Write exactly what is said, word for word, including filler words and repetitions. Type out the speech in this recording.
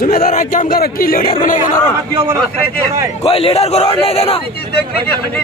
जिम्मेदार काम कर की लीडर को नहीं देना, कोई लीडर को रोड नहीं देना।